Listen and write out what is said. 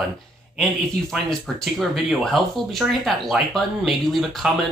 And if you find this particular video helpful, be sure to hit that like button, maybe leave a comment.